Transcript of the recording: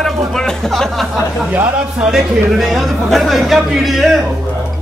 यार आप सारे खेल रहे हैं तो फखर भाई क्या पी रहे हैं?